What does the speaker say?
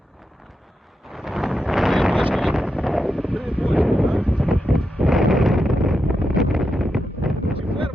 Три бочки. Три бочки, так? Чи ферма?